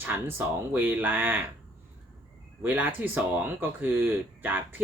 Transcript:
ฉัน2เวลา เวลาที่ 2 ก็คือจากเที่